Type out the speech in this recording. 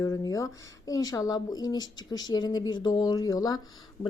Görünüyor. İnşallah bu iniş çıkış yerinde bir doğru yola.